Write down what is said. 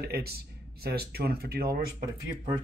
It says $250, but if you purchase